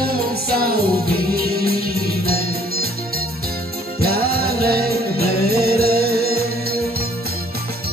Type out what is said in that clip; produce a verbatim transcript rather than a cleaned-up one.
Sau bine, te aleg mereu.